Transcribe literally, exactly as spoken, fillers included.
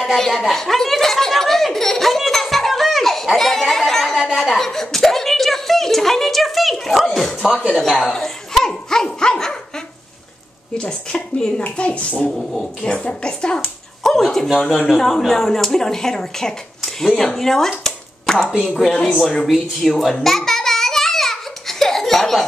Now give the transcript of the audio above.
I need this other leg. I need this other leg. I need your feet. I need your feet. What are you talking about? Hey, hey, hey. You just kicked me in the face. Oh, oh, oh, careful. Mister Bister. Oh, no, no, no, no, no, no, no. We don't hit or kick. Liam. And you know what? Poppy and Grammy want to read to you a new... Baba.